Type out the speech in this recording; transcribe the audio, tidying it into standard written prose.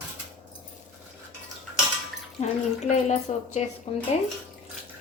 మనం ఇంట్లో ఇలా సోప్ చేసుకుంటే.